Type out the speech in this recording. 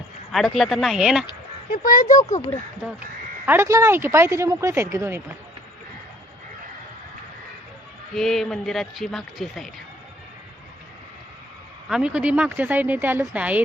अडकला तर नाही आहे ना? मी पळत जाऊ का पुढं? अडकला नाही की, पाय तुझे मोकळेच आहेत की दोन्ही पण. हे मंदिराची मागची साईड. आम्ही कधी मागच्या साईडने ते आलोच नाही.